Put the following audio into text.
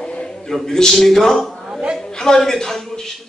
여러분 믿으십니까? 하나님이 다 이루어주시는.